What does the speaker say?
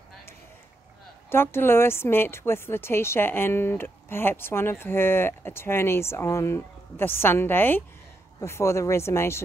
Dr. Lewis met with Letecia and perhaps one of her attorneys on the Sunday before the